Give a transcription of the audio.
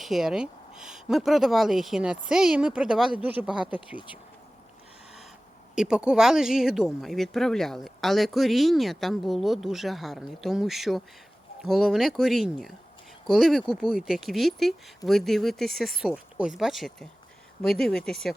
Хери. Ми продавали їх і на це, і ми продавали дуже багато квітів. І пакували ж їх вдома, і відправляли. Але коріння там було дуже гарне, тому що головне коріння. Коли ви купуєте квіти, ви дивитеся сорт. Ось бачите? Ви дивитеся.